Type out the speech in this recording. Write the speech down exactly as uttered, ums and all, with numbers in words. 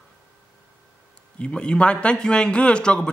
You, you might think you ain't good, Struggle, but